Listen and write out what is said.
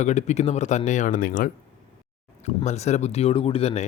പ്രകടിപ്പിക്കുന്നവർ തന്നെയാണ് നിങ്ങൾ. മത്സരബുദ്ധിയോടുകൂടി തന്നെ.